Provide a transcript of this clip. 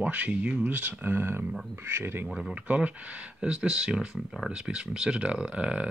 Wash he used, or shading, whatever you want to call it, is this unit from, or this piece from Citadel.